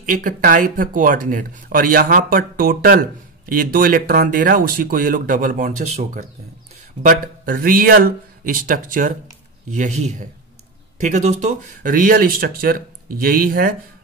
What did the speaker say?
एक टाइप है कोऑर्डिनेट, और यहां पर टोटल ये दो इलेक्ट्रॉन दे रहा है, उसी को ये लोग डबल बॉन्ड से शो करते हैं, but real structure यही है। ठीक है दोस्तों, रियल स्ट्रक्चर यही है।